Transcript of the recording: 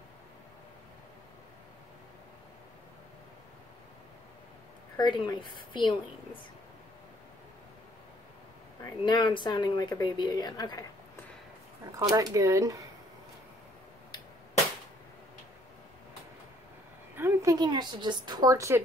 Hurting my feelings. Alright, now I'm sounding like a baby again. Okay. I'm gonna call that good. Now I'm thinking I should just torch it.